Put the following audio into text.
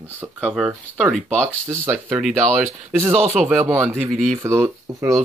Slipcover. It's $30. This is like $30. This is also available on DVD for those